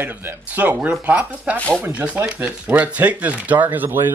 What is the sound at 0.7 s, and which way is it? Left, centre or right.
Speech, centre.